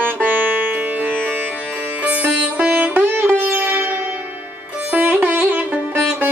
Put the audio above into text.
(no speech)